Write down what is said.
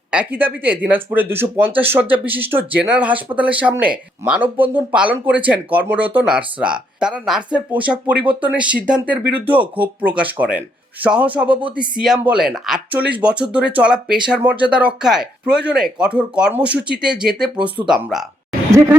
একই দাবিতে দিনাজপুরে 250 শয্যা বিশিষ্ট জেনারেল হাসপাতালের সামনে মানববন্ধন পালন করেছেন কর্মরত নার্সরা। তারা নার্সের পোশাক পরিবর্তনের সিদ্ধান্তের বিরুদ্ধেও ক্ষোভ প্রকাশ করেন। সহসভাপতি সিয়াম বলেন, 48 বছর ধরে চলা পেশার মর্যাদা রক্ষায় প্রয়োজনে কঠোর কর্মসূচিতে যেতে প্রস্তুত আমরা। যেখানে।